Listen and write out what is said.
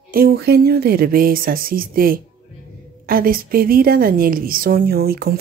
Eugenio Derbez asiste a despedir a Daniel Bisogno y.